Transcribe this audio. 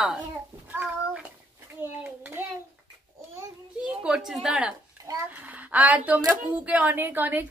কি করছিস, দাঁড়া। আর তোমরা কুহুকে অনেক অনেক